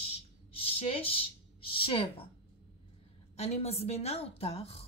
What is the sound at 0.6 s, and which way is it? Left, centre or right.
Speech, left.